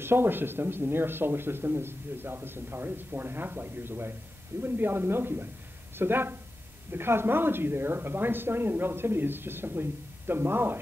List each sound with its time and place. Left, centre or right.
0.0 s speech: right